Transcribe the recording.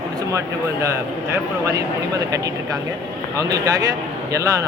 குடிசை மாற்று இந்த நகர்ப்புற வாரியம் மூலியமாக அதை கட்டிகிட்டு இருக்காங்க. அவங்களுக்காக எல்லா.